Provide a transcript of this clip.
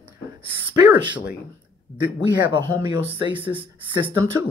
Spiritually, we have a homeostasis system too.